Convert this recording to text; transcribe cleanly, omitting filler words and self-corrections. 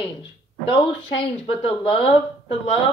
Those change, but the love.